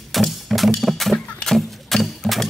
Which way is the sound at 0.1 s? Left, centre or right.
Centre.